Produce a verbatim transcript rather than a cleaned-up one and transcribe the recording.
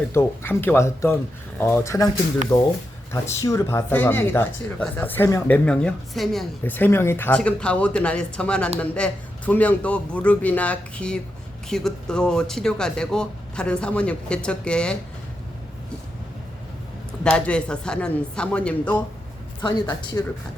또 함께 왔었던 어, 찬양팀들도 다 치유를 받았다고 합니다. 세 명이 다 치유를 받았어요. 세 명, 몇 명이요? 세 명이. 네, 세 명이 다 지금 다 오든 안에서 저만 왔는데 두 명도 무릎이나 귀 귀도 치료가 되고 다른 사모님 개척교회 나주에서 사는 사모님도 선이 다 치유를 받아.